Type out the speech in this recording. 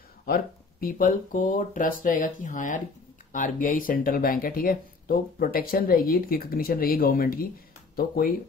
और पीपल को ट्रस्ट रहेगा कि हाँ यार RBI central bank है, ठीक है, तो प्रोटेक्शन रहेगी, रिकग्निशन रहेगी गवर्नमेंट की, तो कोई।